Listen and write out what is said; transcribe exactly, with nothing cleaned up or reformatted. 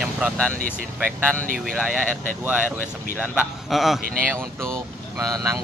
Penyemprotan disinfektan di wilayah R T dua R W sembilan, Pak. Uh-uh. Ini untuk menanggulangi